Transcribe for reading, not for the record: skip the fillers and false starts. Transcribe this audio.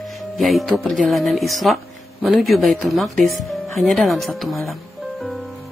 yaitu perjalanan Isra menuju Baitul Maqdis hanya dalam satu malam.